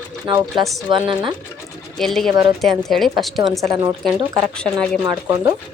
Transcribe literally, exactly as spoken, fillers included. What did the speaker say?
ನಾವು ಪ್ಲಸ್ ಒನ್ನನ್ನು ಎಲ್ಲಿಗೆ ಬರುತ್ತೆ ಅಂಥೇಳಿ ಫಸ್ಟ್ ಒಂದು ಸಲ ನೋಡ್ಕೊಂಡು ಕರೆಕ್ಷನ್ ಆಗಿ ಮಾಡಿಕೊಂಡು.